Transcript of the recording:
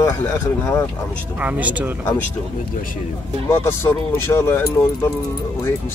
لآخر النهار عم يشتغلوا. عم يشتغلوا. عم يشتغلوا وما قصروا، وان شاء الله انه يضل وهيك.